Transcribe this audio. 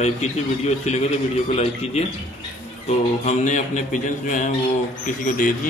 कीजिए, वीडियो अच्छी लगे तो वीडियो को लाइक कीजिए। तो हमने अपने पिजन्स जो हैं वो किसी को दे दिए।